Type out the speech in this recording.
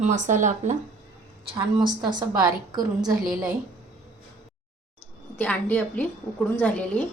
मसाला आपला छान मस्त असा बारीक करून झालेला आहे. ते अंडी आपली उकडून झालेली.